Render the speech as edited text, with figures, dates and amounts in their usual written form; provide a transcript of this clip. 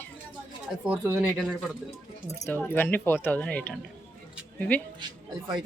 అది 4800 పడుతుంది. 4000. ఇవన్నీ 4800. ఇవి? అది 5.